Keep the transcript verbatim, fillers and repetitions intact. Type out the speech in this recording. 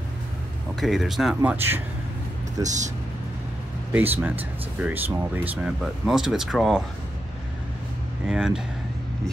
Okay, there's not much to this basement. It's a very small basement, but most of it's crawl. And you